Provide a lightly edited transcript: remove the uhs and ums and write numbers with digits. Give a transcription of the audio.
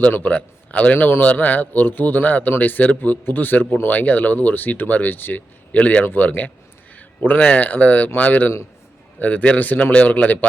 அனுப்புகிறார். அவர் என்ன பண்ணுவார்னா, ஒரு தூதுனா தன்னுடைய செருப்பு, புது செருப்பு ஒன்று வாங்கி அதில் வந்து ஒரு சீட்டு மாதிரி வச்சு எழுதி அனுப்புவாருங்க. உடனே அந்த மாவீரன் தீரன் சின்னமலை அவர்கள் அதை